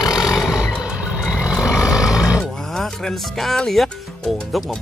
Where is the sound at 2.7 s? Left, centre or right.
Centre.